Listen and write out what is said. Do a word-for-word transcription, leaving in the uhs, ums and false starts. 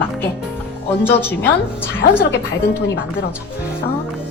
맞게 얹어주면 자연스럽게 밝은 톤이 만들어져. 그래서.